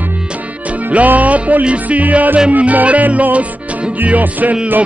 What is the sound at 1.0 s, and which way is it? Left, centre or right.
Music, right.